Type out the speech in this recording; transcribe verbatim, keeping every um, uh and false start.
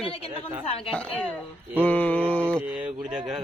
కిందకుంది స్వామి, గంట లేదు. ఏ గుడి దగ్గర.